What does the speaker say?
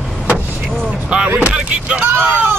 All right, we gotta keep going.